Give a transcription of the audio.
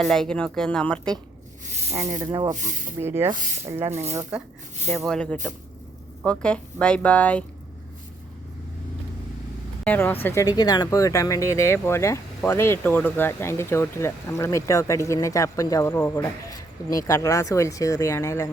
ലൈക്കിനൊക്കെ ഒന്ന് അമർത്തി ഞാനിടുന്ന വീഡിയോ എല്ലാം നിങ്ങൾക്ക് ഇതേപോലെ കിട്ടും. Okay, bye bye. റോസച്ചെടിക്ക് തണുപ്പ് കിട്ടാൻ വേണ്ടി ഇതേപോലെ പൊതയിട്ട് കൊടുക്കുക. അതിന്റെ ചുവട്ടിൽ നമ്മൾ മിറ്റമൊക്കെ അടിക്കുന്ന ചപ്പും ചവറും കൂടെ, പിന്നെ ഈ കടലാസ് വലിച്ചു കീറിയാണെങ്കിൽ.